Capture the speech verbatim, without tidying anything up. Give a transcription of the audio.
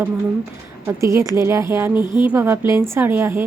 म्हणून ती घेतलेली आहे. आणि ही बघा प्लेन साडी आहे.